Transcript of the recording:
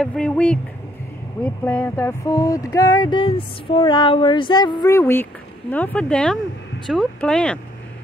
Every week we plant our food gardens 4 hours every week. Not for them to plant.